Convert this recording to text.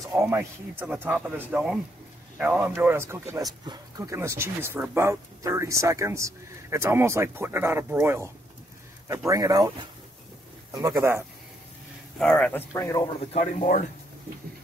All my heat's on the top of this dome, and all I'm doing is cooking this cheese for about 30 seconds. It's almost like putting it on a broil. I bring it out, and look at that. All right, let's bring it over to the cutting board.